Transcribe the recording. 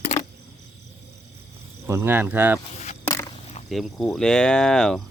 ผลงานครับ เต็มคุแล้ว